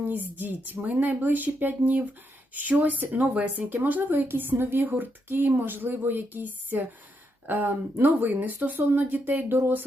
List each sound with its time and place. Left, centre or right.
0.1 s speech: right